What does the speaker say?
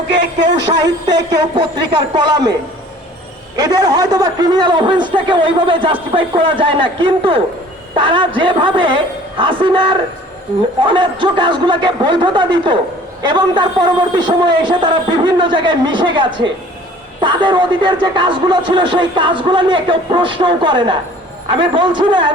কেউ সাহিত্যে, কেউ পত্রিকার কলামে। এদের হয়তো বা ক্রিমিনাল অফেন্সটাকে ওইভাবে জাস্টিফাই করা যায় না, কিন্তু তারা যেভাবে হাসিনার অন্যায্য কাজগুলোকে বৈধতা দিত এবং তার পরবর্তী সময়ে এসে তারা বিভিন্ন জায়গায় মিশে গেছে, তাদের অতীতের যে কাজগুলো ছিল সেই কাজগুলো নিয়ে কেউ প্রশ্নও করে না। আমি বলছি না।